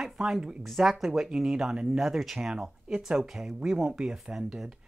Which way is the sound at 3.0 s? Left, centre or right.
Centre.